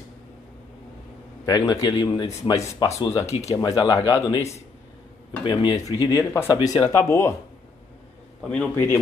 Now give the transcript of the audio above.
Pego naquele mais espaçoso aqui, que é mais alargado nesse. Eu ponho a minha frigideira para saber se ela tá boa. Para mim não perder.